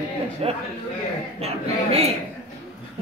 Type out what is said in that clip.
Me.